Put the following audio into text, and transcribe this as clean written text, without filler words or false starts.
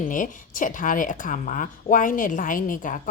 နဲ့ချက်ထားတဲ့အခါမှာ oil နဲ့ lime နဲ့က